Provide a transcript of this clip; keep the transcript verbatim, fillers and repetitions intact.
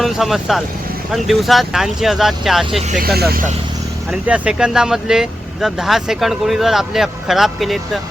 म्हणून समजसाल, पण दिवसात ऐंशी हजार चारशे सेकंद असतात आणि त्या सेकंदामधले जर दहा सेकंद कोणी जर आपले खराब केले तर.